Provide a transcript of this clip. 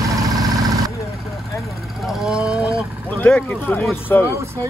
Dekicu nisu stavili.